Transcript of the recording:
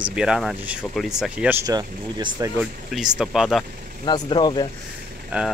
Zbierana dziś w okolicach jeszcze 20 listopada. Na zdrowie.